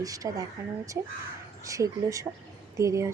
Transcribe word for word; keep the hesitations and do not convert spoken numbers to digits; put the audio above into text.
লিস্টটা দেখানো হয়েছে সেগুলো সব দিয়ে দেওয়া।